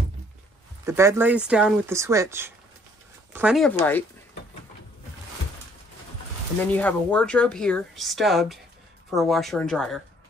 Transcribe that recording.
The bed lays down with the switch, plenty of light. And then you have a wardrobe here, stubbed, for a washer and dryer.